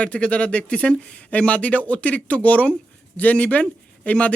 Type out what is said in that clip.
থেকে যারা দেখতেছেন, এই মাদিটা অতিরিক্ত গরম, যে নিবেন এই মাদি।